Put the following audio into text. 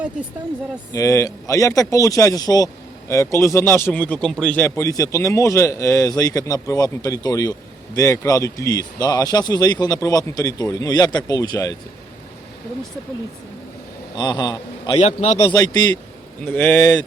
Там зараз. А як так виходить, що коли за нашим викликом приїжджає поліція, то не може заїхати на приватну територію, де крадуть ліс? Да? А зараз ви заїхали на приватну територію. Ну як так виходить? Тому що це поліція. Ага. А як треба зайти?